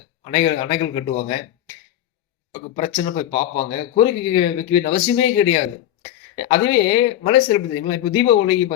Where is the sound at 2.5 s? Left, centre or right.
Centre.